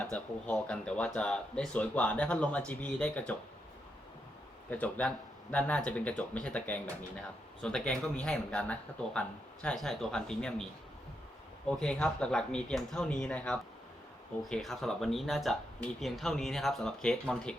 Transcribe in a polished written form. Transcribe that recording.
อาจจะพอๆกันแต่ว่าจะได้สวยกว่าได้พัดลม RGB ได้กระจก กระจกด้านหน้าจะเป็นกระจกไม่ใช่ตะแกรงแบบนี้นะครับ ส่วนตะแกรงก็มีให้เหมือนกันนะถ้าตัวพันใช่ใช่ตัวพันพรีเมียมมี โอเคครับ หลักๆมีเพียงเท่านี้นะครับ โอเคครับสำหรับวันนี้น่าจะมีเพียงเท่านี้นะครับสำหรับเคส Montech.